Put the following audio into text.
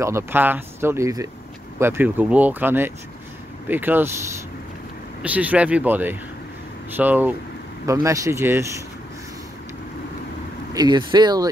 On the path, don't leave it where people can walk on it, because this is for everybody. So my message is, if you feel that